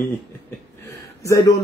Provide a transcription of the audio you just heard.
I don't.